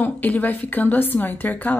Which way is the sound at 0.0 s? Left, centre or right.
Left.